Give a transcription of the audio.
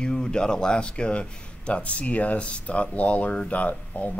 u.alaska.cs.lawler.all.